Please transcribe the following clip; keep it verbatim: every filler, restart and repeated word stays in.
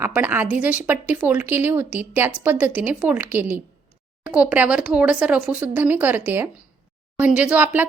आपण आधी जशी पट्टी फोल्ड केली होती त्याच पद्धतीने फोल्ड केली. कोपऱ्यावर थोडंसं रफूसुद्धा मी करते, म्हणजे जो आपला.